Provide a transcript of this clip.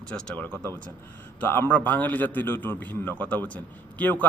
চেষ্টা করে, কথা বলছেন। তো আমরা বাঙালি জাতির একটু ভিন্ন, কথা বলছেন। কেউ।